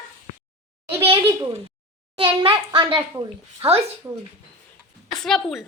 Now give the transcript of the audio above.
Beautiful, wonderful, houseful. Ashraful.